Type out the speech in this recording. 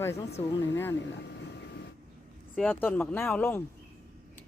ไว้สูงๆ ในแนวนี่ล่ะ สิเอาต้นบักนาวลง